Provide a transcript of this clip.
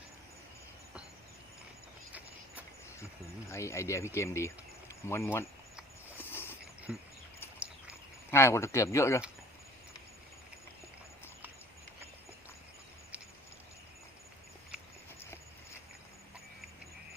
ไอเดียพี่เกมดี ม้วนม้วน ง่ายกว่าตะเกียบเยอะเลย